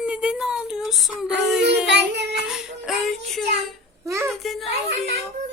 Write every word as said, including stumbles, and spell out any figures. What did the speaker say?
Neden ağlıyorsun böyle? Ben hemen Öykü. Neden ağlıyor?